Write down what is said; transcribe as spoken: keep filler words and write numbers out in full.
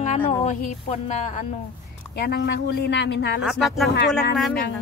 Ano, oh, hipon na ano. Yan ang nahuli namin. Halos Apat lang kulang nakuha namin. Namin.